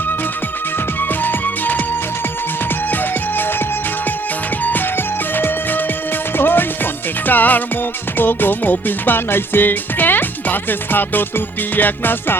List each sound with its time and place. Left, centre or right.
1.2 s music: left
6.3 s music: left